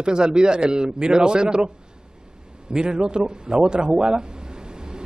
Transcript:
Defensa del Vida, el mero Mira la otra. Centro. Mira el otro, la otra jugada.